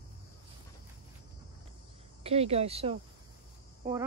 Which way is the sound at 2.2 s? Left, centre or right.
Centre.